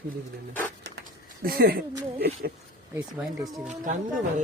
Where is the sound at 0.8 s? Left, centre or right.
Right.